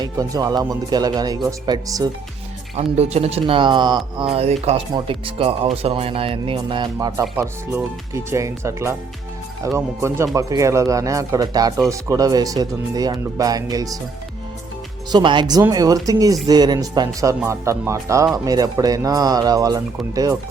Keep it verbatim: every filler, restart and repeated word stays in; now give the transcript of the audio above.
కొంచెం అలా ముందుకు వెళ్ళగానే ఇగో స్పెట్స్ అండ్ చిన్న చిన్న ఆ, ఇది కాస్మెటిక్స్ అవసరమైన అన్నీ ఉన్నాయన్నమాట. పర్సులు, కీ చైన్స్ అట్లా. అగో కొంచెం పక్కకి వెళ్ళగానే అక్కడ టాటోస్ కూడా వేసేది ఉంది and bangles. So maximum everything is there in Spencer Mart అనమాట. మీరు ఎప్పుడైనా రావాలనుకుంటే.